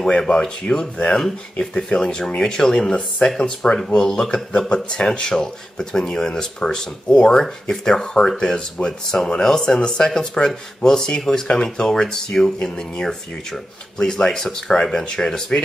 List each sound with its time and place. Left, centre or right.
0.3 s speech: centre
4.3 s a man's voice: centre
12.5 s a man's voice: left